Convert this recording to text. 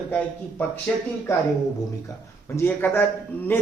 काय की पक्षातील कार्य व भूमिका, म्हणजे एखादा.